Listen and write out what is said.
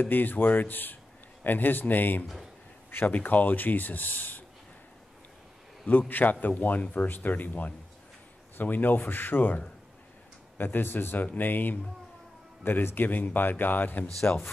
These words, and his name shall be called Jesus. Luke chapter 1, verse 31. So we know for sure that this is a name that is given by God himself.